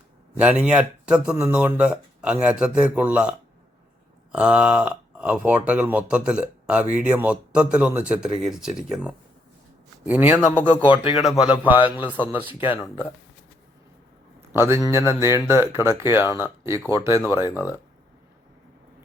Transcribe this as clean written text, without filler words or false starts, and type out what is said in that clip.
ഞാനിങ്ങനെ അറ്റത്ത് നിന്നുകൊണ്ട് അങ്ങ് അറ്റത്തേക്കുള്ള ആ ഫോട്ടോകൾ മൊത്തത്തിൽ, ആ വീഡിയോ മൊത്തത്തിലൊന്ന് ചിത്രീകരിച്ചിരിക്കുന്നു. ഇനിയും നമുക്ക് കോട്ടയുടെ പല ഭാഗങ്ങളും സന്ദർശിക്കാനുണ്ട്. അതിങ്ങനെ നീണ്ട് കിടക്കുകയാണ് ഈ കോട്ടയെന്ന് പറയുന്നത്.